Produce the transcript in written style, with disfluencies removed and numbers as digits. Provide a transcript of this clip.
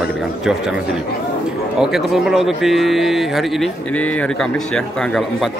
Lagi dengan Jos Channel sini. Oke teman-teman, untuk di hari ini hari Kamis ya, tanggal 4